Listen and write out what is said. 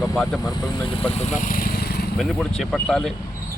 బాధ్యత మనపై ఉందని చెప్పి అంటున్నాం. ఇవన్నీ కూడా చేపట్టాలి.